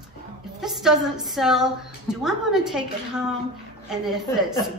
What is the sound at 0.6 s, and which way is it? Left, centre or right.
A woman's voice, centre.